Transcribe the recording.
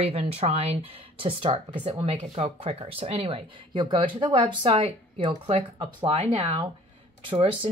Even trying to start, because it will make it go quicker. So anyway, you'll go to the website, you'll click apply now, tourist.